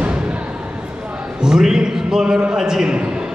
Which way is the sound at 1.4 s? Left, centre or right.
Centre.